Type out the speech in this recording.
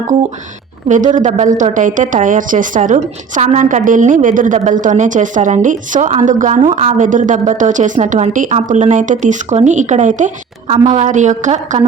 వెదురు దెబ్బలతో అయితే తయారు చేస్తారు. సామ్రాన్ కడ్డీలని వెదురు దెబ్బలతోనే చేస్తారండి. సో అందుకు గాను ఆ వెదురు దెబ్బతో చేసినటువంటి ఆ పుల్లనైతే తీసుకొని ఇక్కడైతే అమ్మవారి యొక్క కను.